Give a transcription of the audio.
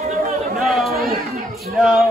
No. No.